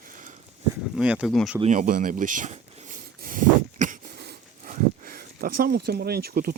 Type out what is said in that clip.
Ну, я так думаю, що до нього буде найближче. Так само в цьому райончику тут.